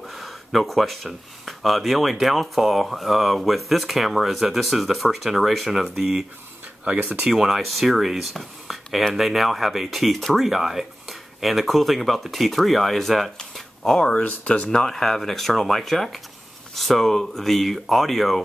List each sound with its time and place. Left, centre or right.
0.1 s speech: centre
6.8 s speech: right
7.2 s speech: centre
13.6 s a sound: centre
14.2 s speech: left
14.7 s speech: centre